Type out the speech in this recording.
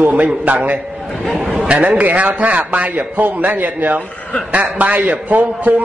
មិញមិនដឹងទេ។ អាហ្នឹងគេហៅថាអបាយភូមិណាញាតិញោម អបាយភូមិ ភូមិ។